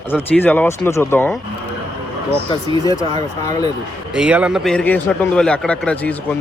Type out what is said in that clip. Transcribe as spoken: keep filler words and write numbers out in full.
అసలు చీజ్ ఎలా వస్తుందో చూద్దాం. ఒక్క చీజే సాగ సాగలేదు. వేయాలన్న పేరుకి వేసినట్టుంది వాళ్ళు అక్కడక్కడ చీజ్.